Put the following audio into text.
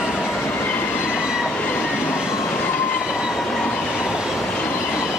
(no speech)